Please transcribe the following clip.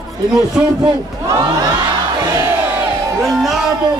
E no supu? Renamo.